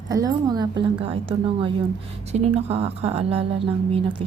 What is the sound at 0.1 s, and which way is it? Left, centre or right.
A woman's voice, centre.